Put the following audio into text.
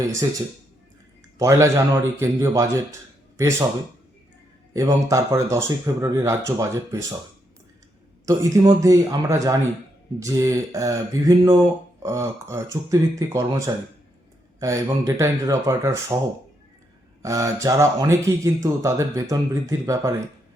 এসেছে। 1 জানুয়ারি কেন্দ্রীয় বাজেট পেশ হবে এবং তারপরে 10ই ফেব্রুয়ারি রাজ্য বাজেট পেশ হবে। তো ইতিমধ্যেই আমরা জানি যে বিভিন্ন চুক্তিভিত্তিক কর্মচারী এবং data entry operator সহ যারা অনেকেই কিন্তু তাদের বেতন বৃদ্ধির ব্যাপারে।